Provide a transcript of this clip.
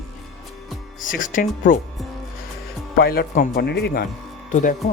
16 Pro, pilot কোম্পানিরই গান। তো দেখো।